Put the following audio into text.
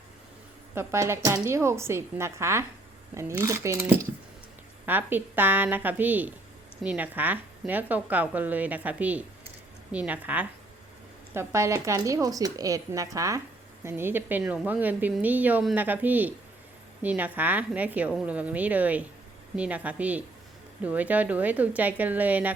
ต่อไปรายการที่ 60 นะคะ อันนี้จะเป็น พระปิดตานะคะพี่ นี่นะคะ เนื้อเก่าๆกันเลยนะคะพี่ นี่นะคะ ต่อไปรายการที่ 61 นะคะ อันนี้จะเป็นหลวงพ่อเงินพิมพ์นิยมนะคะพี่ นี่นะคะเนื้อเขียวองค์หลวงแบบนี้เลย นี่นะคะพี่ ดูให้เจ้าดูให้ถูกใจกันเลยนะ